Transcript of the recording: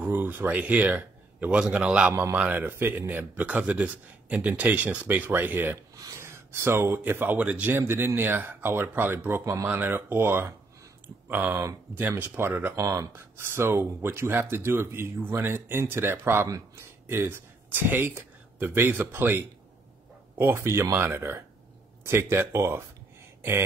Grooves right here, it wasn't going to allow my monitor to fit in there because of this indentation space right here. So if I would have jammed it in there, I would have probably broke my monitor or damaged part of the arm. So what you have to do if you run into that problem is take the VESA plate off of your monitor. Take that off.